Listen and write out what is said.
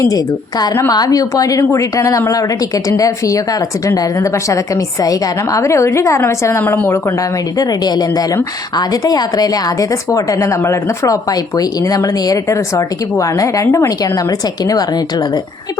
ചെയ്തു. കാരണം ആ വ്യൂ പോയിന്റിനും കൂടിയിട്ടാണ് നമ്മൾ അവിടെ ടിക്കറ്റിന്റെ ഫീ ഒക്കെ അടച്ചിട്ടുണ്ടായിരുന്നത്. പക്ഷെ അതൊക്കെ മിസ്സായി. കാരണം അവർ ഒരു കാരണവശാലും നമ്മളെ മുകളിൽ കൊണ്ടുപോകാൻ വേണ്ടിയിട്ട് റെഡി ആയില്ല. എന്തായാലും ആദ്യത്തെ യാത്രയിലെ ആദ്യത്തെ സ്പോട്ട് തന്നെ നമ്മളവിടുന്ന് ഫ്ലോപ്പായി പോയി. ഇനി നമ്മൾ നേരിട്ട് റിസോർട്ടിലേക്ക് പോവാണ്. 2 മണിക്കാണ് നമ്മൾ ചെക്കിന് പറഞ്ഞിട്ടുള്ളത്. ഇപ്പോൾ.